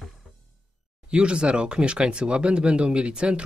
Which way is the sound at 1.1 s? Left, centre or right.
Right.